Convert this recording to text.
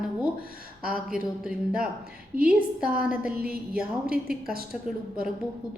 ಆಗಿರೋದ್ರಿಂದ ಈ ಸ್ಥಾನದಲ್ಲಿ ಯಾವ ರೀತಿ ಕಷ್ಟಗಳು ಬರಬಹುದು.